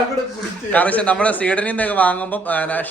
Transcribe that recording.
കാരണം വെച്ചാൽ നമ്മള് സ്വീഡനിൽ നിന്നൊക്കെ വാങ്ങുമ്പോൾ.